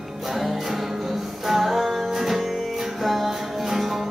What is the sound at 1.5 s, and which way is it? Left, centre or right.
Music, centre.